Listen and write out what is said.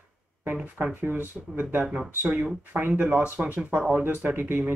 Kind of confused with that now. So you find the loss function for all those 32 images.